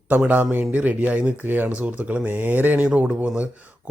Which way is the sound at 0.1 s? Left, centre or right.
Right.